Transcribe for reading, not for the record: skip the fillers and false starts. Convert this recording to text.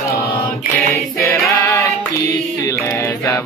Com quem será que se lesa?